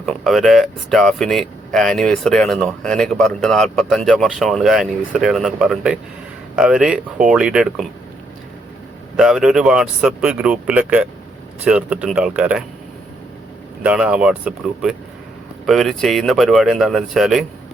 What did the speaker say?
അവരെ സ്റ്റാഫിന് ആനിവേഴ്സറി ആണെന്നോ അങ്ങനെയൊക്കെ പറഞ്ഞിട്ട് 45-ാം വർഷമാണ് ആനിവേഴ്സറി ആണെന്നൊക്കെ പറഞ്ഞിട്ട് അവർ ഹോളിഡേ എടുക്കും. ഇത് അവരൊരു വാട്സപ്പ് ഗ്രൂപ്പിലൊക്കെ ചേർത്തിട്ടുണ്ട് ആൾക്കാരെ. ഇതാണ് ആ വാട്സപ്പ് ഗ്രൂപ്പ്. അപ്പോൾ ഇവർ ചെയ്യുന്ന പരിപാടി എന്താണെന്ന് വെച്ചാൽ,